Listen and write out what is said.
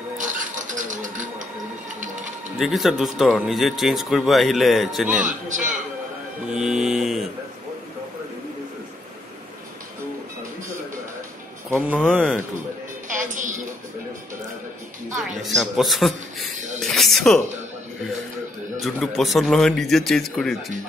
দেখিছ দোস্ত, নিজে চেঞ্জ কৰিব আহিলে চেনেল। কম নহয় এইটো। নিচা পচন্দ দেখিছ, যোনটো পচন্দ নহয় নিজে চেঞ্জ কৰি।